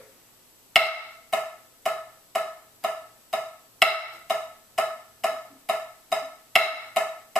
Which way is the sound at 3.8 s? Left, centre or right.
Centre.